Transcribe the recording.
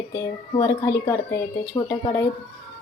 येते, वर खाली करता येते. छोट्या कढईत.